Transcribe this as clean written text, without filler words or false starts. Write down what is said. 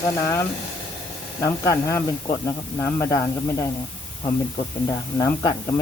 ก็น้ำกลั่นห้ามเป็นกรดนะครับ น้ำบาดาลก็ไม่ได้นะความเป็นกรดเป็นด่างน้ำกลั่นก็ไม่